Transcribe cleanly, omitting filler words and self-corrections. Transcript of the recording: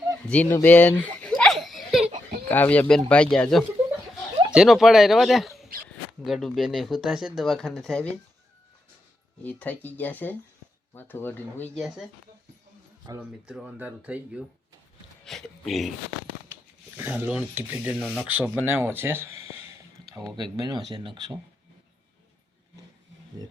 જીનુબેન, કાવ્યાબેન ભાગ્યા જો. જેનો પડાય રવા દે. ગડુબેન એ હુતા છે, દવાખાનેથી આવી, એ થાકી ગયા છે, માથું વઢીને હુઈ ગયા છે. હાલો મિત્રો, અંધારું થઈ ગયું. આ લોણકી ફીડરનો નકશો બનાવ્યો છે, આવો કંઈક બન્યો છે નકશો. જે.